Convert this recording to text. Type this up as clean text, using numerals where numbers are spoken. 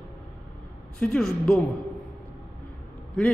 Сидишь дома.